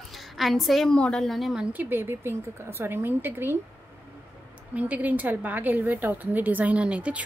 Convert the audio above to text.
And same మోడల్లోనే మనకి baby pink, sorry, mint green. Mint green చాలా బాగా ఎలివేట్ అవుతుంది డిజైన్ అనేది.